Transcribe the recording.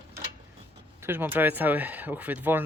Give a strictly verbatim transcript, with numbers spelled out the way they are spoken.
Tu już mam prawie cały uchwyt wolny.